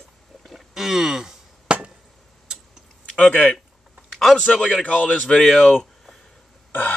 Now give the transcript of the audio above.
Okay, I'm simply going to call this video.